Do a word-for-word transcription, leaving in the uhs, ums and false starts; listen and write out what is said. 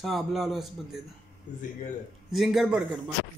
حساب لا لو اس بندے دا۔ Zinger. Zinger burger.